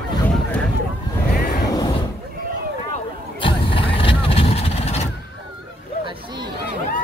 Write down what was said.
I see.